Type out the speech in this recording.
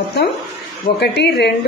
మొత్తం 1, 2.